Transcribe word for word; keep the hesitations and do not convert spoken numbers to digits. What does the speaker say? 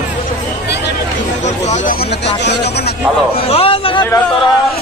Hello.